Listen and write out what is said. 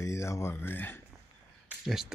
Porque